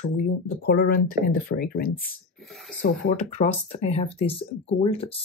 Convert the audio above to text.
Show you the colorant and the fragrance. So for the crust, I have this gold